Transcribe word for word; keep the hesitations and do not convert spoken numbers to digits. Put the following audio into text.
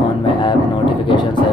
On my app notifications.